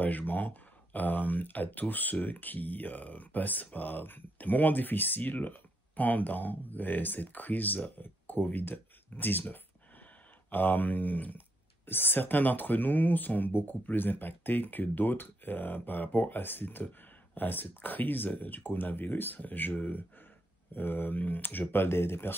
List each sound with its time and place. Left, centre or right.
0.0 s speech: left